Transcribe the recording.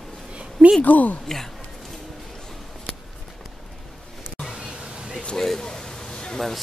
Migo. Yeah. It's late.